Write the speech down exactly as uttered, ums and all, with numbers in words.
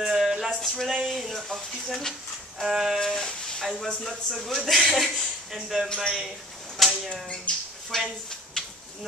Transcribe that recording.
The last relay in Hochfügen, uh, I was not so good, and uh, my my uh, friends.